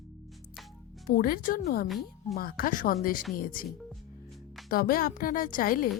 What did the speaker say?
পুরের জন্য আমি মাখা সন্দেশ নিয়েছি, তবে আপনারা চাইলে